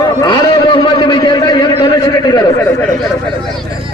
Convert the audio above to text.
ఆరో బహుమతి విజేత ఎం ధనుష్ రెడ్డి గారు.